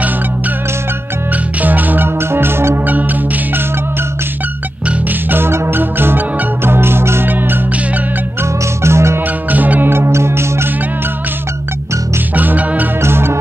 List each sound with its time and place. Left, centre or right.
1.3 s music: right
4.8 s music: right
8.4 s music: right
9.2 s music: right
12.4 s music: right
13.0 s music: right